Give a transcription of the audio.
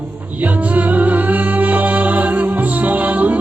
Yatırlar.